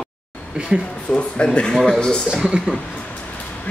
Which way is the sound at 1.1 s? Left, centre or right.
Centre.